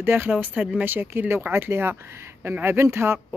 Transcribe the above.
داخله وسط هاد المشاكل اللي وقعت لها مع بنتها.